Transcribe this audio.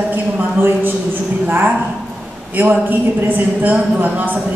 Aqui numa noite jubilar, eu aqui representando a nossa